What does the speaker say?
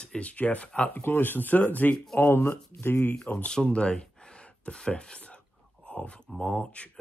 It's Jeff at the Glorious Uncertainty on Sunday, the 5th of March.